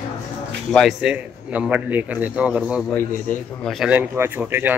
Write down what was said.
भाई से नंबर लेकर देता हूँ, अगर वो भाई दे दे तो। माशाल्लाह इनके पास छोटे।